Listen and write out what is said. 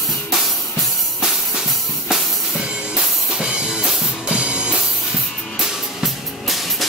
(no speech)